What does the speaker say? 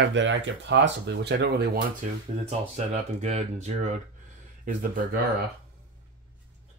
That I could possibly, which I don't really want to because it's all set up and good and zeroed, is the Bergara.